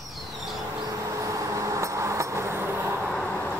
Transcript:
(no speech)